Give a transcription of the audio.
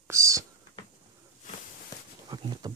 If I can get the